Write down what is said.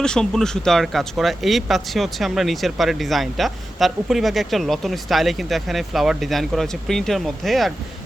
সম্পূর্ণ সুতার কাজ করা। এই পাচ্ছি হচ্ছে আমরা নিচের পাড়ের ডিজাইনটা, তার উপরিভাগে একটা লতন স্টাইলে কিন্তু এখানে ফ্লাওয়ার ডিজাইন করা হয়েছে প্রিন্টের মধ্যে। আর